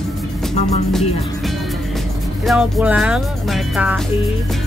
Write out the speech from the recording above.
Mamang dia. Kita mau pulang naik KAI.